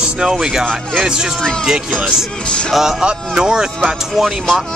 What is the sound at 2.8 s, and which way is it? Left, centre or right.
Speech, centre.